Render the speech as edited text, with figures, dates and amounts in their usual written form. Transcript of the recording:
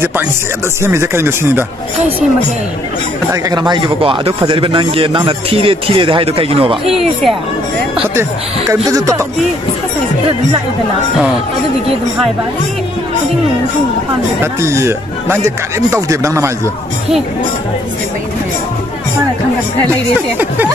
ꯄꯪꯁꯦꯝꯗ ꯁꯦꯝꯃꯤꯁꯦ ꯀꯩꯅꯣ ꯁꯤꯅꯤꯗ꯫ ꯀꯩ ꯁꯦꯝꯃꯒꯦ ꯑꯩ? ꯑꯩ ꯀꯩꯅꯣꯝ ꯍꯥꯏꯒꯦꯕꯀꯣ, ꯑꯗꯨ ꯐꯖꯔꯤꯕ ꯅꯪꯒꯤ ꯅꯪꯅ ꯊꯤꯔꯦ ꯊꯤꯔꯦ ꯍꯥꯏꯗꯣ ꯀꯩꯒꯤꯅꯣꯕ? ꯊꯤꯔꯤꯁꯦ? ꯅꯠꯇꯦ, ꯀꯔꯤꯝꯇꯁꯨ ꯗꯤ ꯏꯁꯥ ꯁꯥꯏꯖ ꯈꯔ ꯑꯗꯨꯝ ꯂꯥꯛꯏꯗꯅ, ꯑꯗꯨꯗꯨꯒꯤ ꯑꯗꯨꯝ ꯍꯥꯏꯕ꯫ ꯑꯗꯒꯤ ꯈꯨꯗꯤꯡ ꯅꯨꯡ ꯊꯨꯡꯕ ꯄꯥꯝꯗꯦꯗꯅ꯫ ꯅꯠꯇꯤꯌꯦ, ꯅꯪꯁꯦ ꯀꯔꯤꯝ ꯇꯧꯗꯦꯕ ꯅꯪ ꯅꯃꯥꯏꯁꯦ꯫ ꯍꯦ, ꯃꯥꯅ ꯈꯪꯗꯕ ꯈꯔ ꯂꯩꯔꯦꯁꯦ꯫